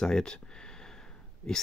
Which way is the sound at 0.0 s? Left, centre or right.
Centre.